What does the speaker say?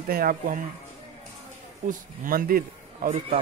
हैं आपको हम उस मंदिर और उस तालाब।